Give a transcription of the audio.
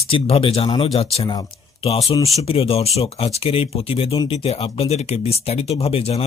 নিশ্চিতভাবে জানানো যাচ্ছে না। তো আসুন সুপ্রিয় দর্শক, আজকের এই প্রতিবেদনটিতে আপনাদেরকে বিস্তারিতভাবে জানাবো।